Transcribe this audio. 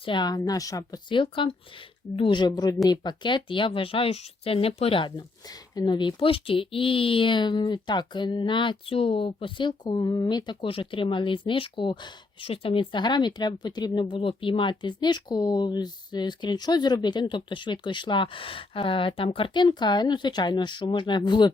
Ця наша посилка. Дуже брудний пакет. Я вважаю, що це непорядно Новій пошті. І так, на цю посилку ми також отримали знижку. Щось там в інстаграмі потрібно було піймати знижку, скріншот зробити. Ну, тобто швидко йшла там картинка. Ну, звичайно, що можна було.